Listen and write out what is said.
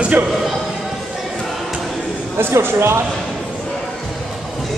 Let's go. Let's go, Sherrod.